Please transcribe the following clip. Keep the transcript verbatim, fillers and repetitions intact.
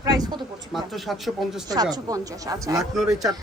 Price কত পড়ছে? মাত্র সাতশো পঞ্চাশ টাকা। সাতশো পঞ্চাশ, আচ্ছা। লাখনোর এই চারটা।